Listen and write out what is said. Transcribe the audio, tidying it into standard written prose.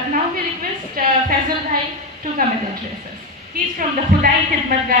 Now we request Faisal Bhai to come and address us. He is from the Khudai Khidmatgar.